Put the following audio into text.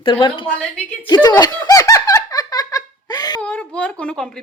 তোর বর বলেনি কিছু। কিছু ওর বর কোনো কমপ্লিমেন্ট।